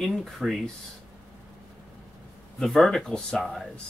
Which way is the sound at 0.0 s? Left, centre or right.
Centre.